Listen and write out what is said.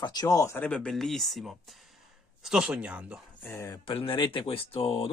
Ciò sarebbe bellissimo. Sto sognando. Perdonerete questo.